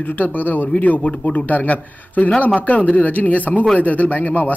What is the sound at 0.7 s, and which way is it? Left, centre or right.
Speech, left.